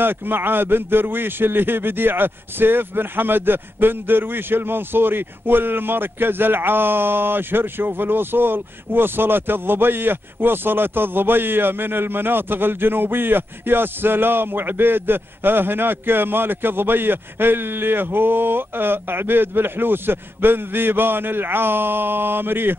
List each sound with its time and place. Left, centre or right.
0.0 s a man's voice: right